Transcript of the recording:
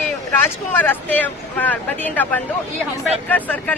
ರಾಜ್ಕುಮಾರ್ ರಸ್ತೆಯ ಬದಿಯಿಂದ ಬಂದು ಈ ಅಂಬೇಡ್ಕರ್ ಸರ್ಕಲ್.